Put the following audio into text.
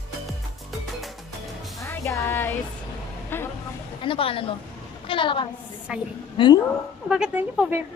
Hi guys! Ano pangalan mo? Kilala ka? Sayri. Hmm? Bakit na yung pa?